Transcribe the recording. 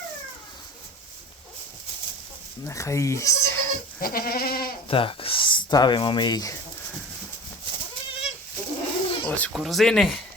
Нехай їсть. Так, ставимо ми їх ось в корзини.